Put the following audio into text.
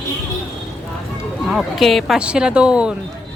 Okay, 500ला दोन.